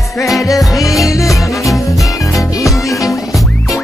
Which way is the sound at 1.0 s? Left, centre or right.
Left.